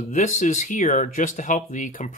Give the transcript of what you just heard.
This is here just to help the